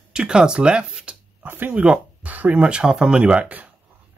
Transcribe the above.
Two cards left. I think we got pretty much half our money back.